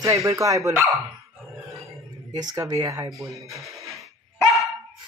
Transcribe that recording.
Subscriber को हाय बोलो। इसका भी है हाय बोलने का।